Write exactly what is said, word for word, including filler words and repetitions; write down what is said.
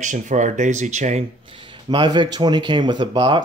For our daisy chain. My VIC twenty came with a box.